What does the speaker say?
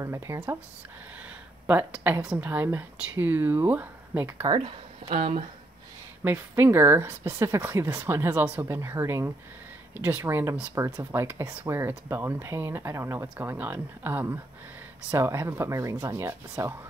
To my parents' house, but I have some time to make a card. My finger, specifically this one, has also been hurting, just random spurts of like, I swear it's bone pain. I don't know what's going on. So I haven't put my rings on yet, so.